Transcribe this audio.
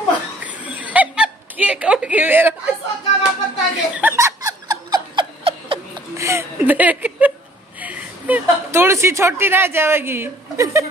के कहोगी मेरा? देख, तुलसी छोटी रह जाएगी।